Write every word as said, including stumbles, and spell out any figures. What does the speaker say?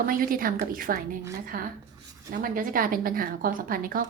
ไม่ยุติธรรมกับอีกฝ่ายหนึ่งนะคะ แล้วมันก็จะกลายเป็นปัญหาความสัมพันธ์ในครอบ